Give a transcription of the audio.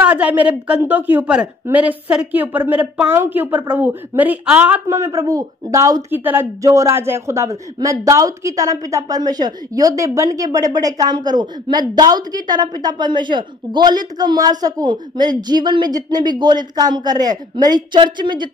आ जाए मेरे कंधों के ऊपर, मेरे सर के ऊपर, मेरे पांव के ऊपर प्रभु, मेरी आत्मा में प्रभु दाऊद की तरह जोर आ जाए खुदावंद। मैं दाऊद की तरह पिता परमेश्वर योद्धे बन के बड़े बड़े काम करूं। मैं दाऊद की तरह पिता परमेश्वर गोलियत को मार सकूं। मेरे जीवन में जितने भी गोलियत काम कर रहे हैं, मेरी चर्च में जितने।